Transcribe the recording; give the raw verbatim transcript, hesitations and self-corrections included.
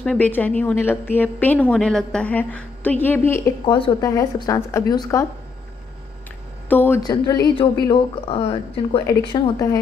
उसमें बेचैनी होने लगती है, पेन होने लगता है। तो ये भी एक कॉज होता है सब्सटेंस अब्यूज़ का। तो जनरली जो भी लोग जिनको एडिक्शन होता है।